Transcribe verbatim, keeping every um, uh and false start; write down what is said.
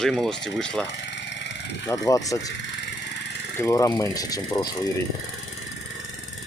Жимолості вийшла на двадцять кілограм менше, ніж прошлий рік.